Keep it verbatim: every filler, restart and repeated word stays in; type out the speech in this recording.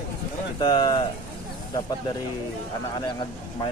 Kita dapat dari anak-anak yang main.